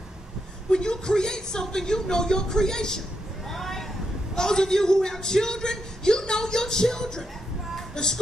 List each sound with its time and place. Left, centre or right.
0.7 s a man's voice: left
3.4 s a sound: centre
4.4 s a man's voice: centre
7.9 s music: centre